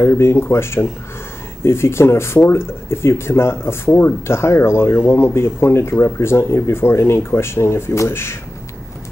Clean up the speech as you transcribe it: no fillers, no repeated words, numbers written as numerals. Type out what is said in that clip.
Being questioned. If you cannot afford to hire a lawyer, one will be appointed to represent you before any questioning if you wish.